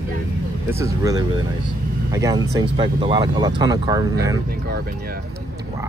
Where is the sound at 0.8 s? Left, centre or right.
Centre.